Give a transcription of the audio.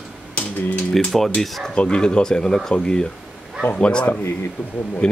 Before this corgi, there was another corgi. Oh, one star. He took home.